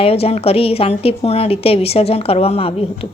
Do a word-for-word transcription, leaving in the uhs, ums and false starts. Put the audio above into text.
આયોજન કરી શાંતિપૂર્ણ રીતે વિસર્જન કરવામાં આવ્યું હતું.